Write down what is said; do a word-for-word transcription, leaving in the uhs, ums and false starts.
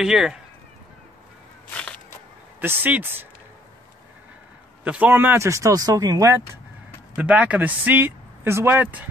Here, the seats, the floor mats are still soaking wet. The back of the seat is wet.